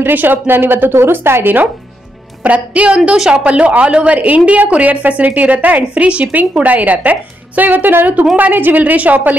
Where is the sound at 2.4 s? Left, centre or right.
Right.